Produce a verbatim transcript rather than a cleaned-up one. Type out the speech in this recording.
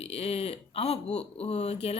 E, ama bu e, gelen